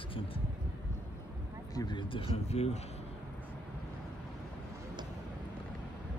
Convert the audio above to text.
Can give you a different view.